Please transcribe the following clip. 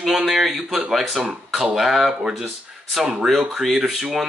On there, you put like some collab or just some real creative shoe on.